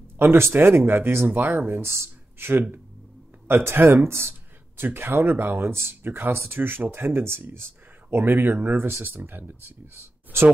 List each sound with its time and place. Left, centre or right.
0.2 s speech: right